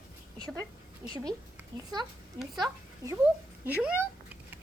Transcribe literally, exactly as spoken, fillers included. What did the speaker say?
이십일, 이십이, 이십삼, 이십사, 이십오, 이십육.